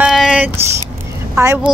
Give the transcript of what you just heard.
Much. I will.